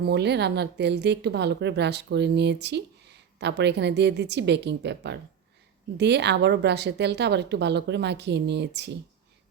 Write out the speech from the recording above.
মোলে রান্নার তেল দিয়ে একটু ভালো করে ব্রাশ করে নিয়েছি। তারপর এখানে দিয়ে দিচ্ছি বেকিং পেপার দিয়ে আবারও ব্রাশের তেলটা আবার একটু ভালো করে মাখিয়ে নিয়েছি।